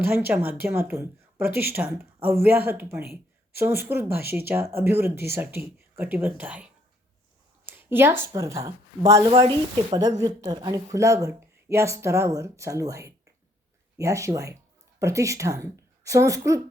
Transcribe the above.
स्पर्धांच्या माध्यमातून प्रतिष्ठान अव्याहतपणे संस्कृत भाषेच्या अभिवृद्धीसाठी कटिबद्ध आहे. या स्पर्धा बालवाडी ते पदव्युत्तर आणि खुला गट या स्तरावर चालू आहेत. याशिवाय प्रतिष्ठान संस्कृत.